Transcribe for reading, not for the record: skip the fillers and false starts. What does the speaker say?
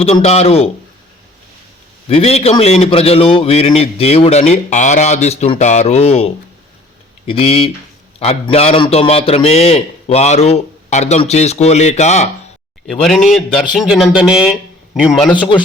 చెబుతుంటారు. వివేకం లేని ప్రజలు వీరిని దేవుడని ఆరాధిస్తుంటారు. ఇది అజ్ఞానంతో మాత్రమే వారు అర్థం చేసుకోలేక ఎవరిని దర్శించినంతనే నీ మనసుకు.